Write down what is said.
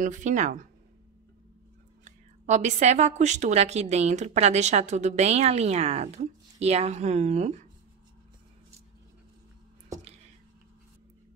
No final. Observa a costura aqui dentro para deixar tudo bem alinhado e arrumo.